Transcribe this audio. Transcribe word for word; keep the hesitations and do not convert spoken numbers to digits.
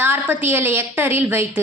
நாற்பத்தி ஏழு ஹெக்டரில் வைத்து.